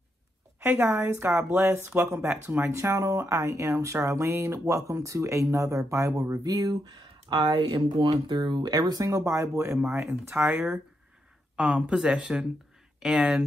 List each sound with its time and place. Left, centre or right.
0.7 s speech: right
2.7 s speech: right
11.5 s speech: centre